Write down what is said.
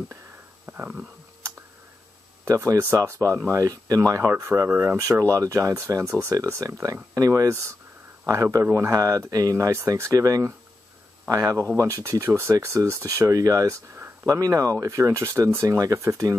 Definitely a soft spot in my heart forever. I'm sure a lot of Giants fans will say the same thing. Anyways, I hope everyone had a nice Thanksgiving. I have a whole bunch of T206s to show you guys. Let me know if you're interested in seeing like a 15